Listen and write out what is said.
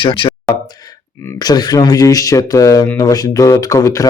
Przed chwilą widzieliście ten, no właśnie, dodatkowy.